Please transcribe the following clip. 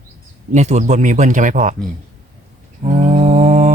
ในสูตรบนมีเบิ้ลใช่ไหมพ่อ มี อ๋อ